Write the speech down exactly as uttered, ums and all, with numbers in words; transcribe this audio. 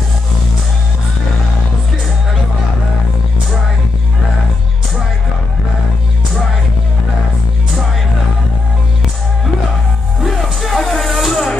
Let's get it. Now go left, right, left, right, go left, right, left, right, left. Look, look. Okay, now look.